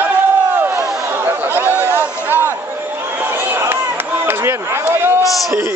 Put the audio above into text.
¿Estás bien? Sí.